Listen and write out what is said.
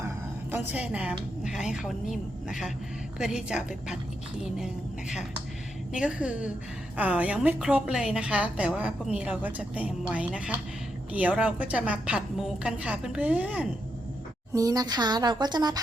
ต้องแช่น้ำนะคะ ให้เขานิ่มนะคะ เพื่อที่จะเอาไปผัดอีกทีนึงนะคะ นี่ก็คือ ยังไม่ครบเลยนะคะ แต่ว่าพวกนี้เราก็จะเตรียมไว้นะคะ เดี๋ยวเราก็จะมาผัดหมูกันค่ะเพื่อนๆ นี้นะคะเราก็จะมา